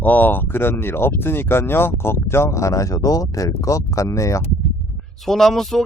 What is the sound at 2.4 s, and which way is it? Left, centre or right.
Speech, left.